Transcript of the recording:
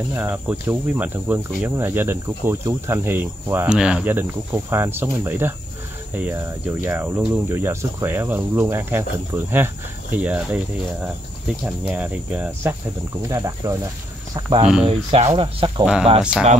Đến cô chú với Mạnh Thường Quân cũng giống là gia đình của cô chú Thanh Hiền và gia đình của cô Phan sống bên Mỹ đó, thì dồi dào, luôn luôn dồi dào sức khỏe và luôn luôn an khang thịnh vượng ha. Thì đây thì tiến hành nhà thì sắt thì mình cũng đã đặt rồi nè, sắt 36 đó, sắt cột 36.